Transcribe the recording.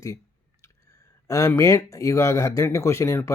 Main ಇವಾಗ 18ನೇ question ಏನಪ್ಪ?